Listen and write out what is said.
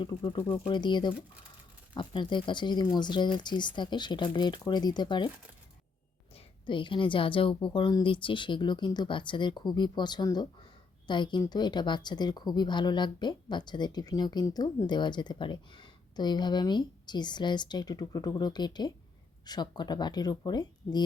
টুকরো টুকরো করে দিয়ে দেবো। আপনাদের কাছে যদি মোজারেলা চিজ থাকে সেটা গ্রেট করে দিতে পারে। তো এখানে যা যা উপকরণ দিচ্ছি সেগুলো কিন্তু বাচ্চাদের খুবই পছন্দ, তাই কিন্তু এটা বাচ্চাদের খুবই ভালো লাগবে। বাচ্চাদের টিফিনেও কিন্তু দেওয়া যেতে পারে। তো এইভাবে আমি চিজ স্লাইসটা একটু টুকরো টুকরো কেটে সব কটা বাটির ওপরে দিয়ে।